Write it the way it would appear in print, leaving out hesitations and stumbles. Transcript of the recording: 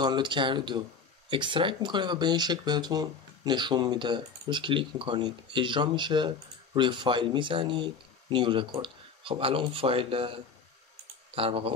دانلود کردید و extract می‌کنید و به این شکل بهتون نشون می‌ده. روش کلیک می‌کنید، اجرا می‌شه. روی فایل می‌زنید، new record. خب، الان اون فایل در واقع.